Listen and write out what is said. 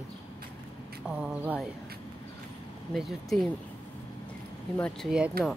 Međutim, imat ću jedno.